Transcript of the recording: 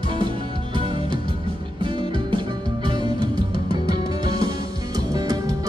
(no speech)